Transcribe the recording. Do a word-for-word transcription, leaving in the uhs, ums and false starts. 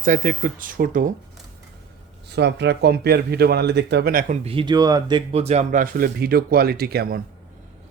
চাইতে একটু ছোট। সো আপনারা কম্পেয়ার ভিডিও বানালে দেখতে পাবেন। এখন ভিডিও দেখবো যে আমরা আসলে ভিডিও কোয়ালিটি কেমন।